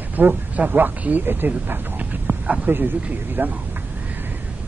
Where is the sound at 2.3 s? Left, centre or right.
Right.